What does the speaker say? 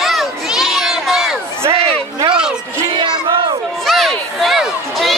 Say no to GMO! Say no to GMO!